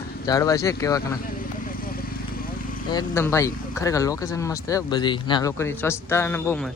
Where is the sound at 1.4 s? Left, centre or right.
Left.